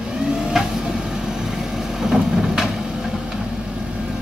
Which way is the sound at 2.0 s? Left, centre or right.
Centre.